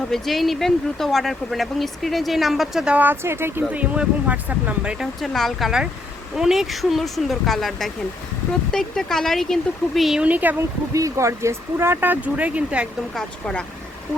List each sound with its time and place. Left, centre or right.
0.1 s speech: centre
3.2 s speech: right
3.7 s speech: right
5.2 s speech: centre
10.2 s speech: right
10.9 s speech: right
11.9 s speech: right
13.1 s speech: centre